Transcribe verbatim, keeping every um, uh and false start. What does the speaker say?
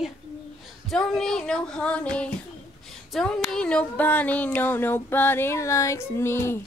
Don't need no honey. Don't need nobody, no, nobody likes me.